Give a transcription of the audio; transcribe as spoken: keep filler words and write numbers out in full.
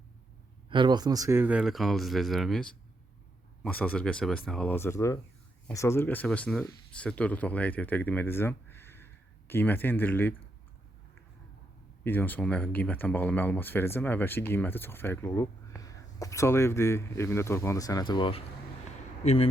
Hər vaxtınız xeyir, dəyərli kanal izləyicilərimiz. Masazır qəsəbəsində hal-hazırda. Masazır qəsəbəsində sizə dörd otaqlı həyət ev təqdim edəcəm. Qiyməti endirilib. Videonun sonuna yaxın qiymətlə bağlı məlumat verəcəm. Əvvəlki qiyməti çox fərqli olub. Kupçalı evdir, evində torpağında sənəti var. Ümumi.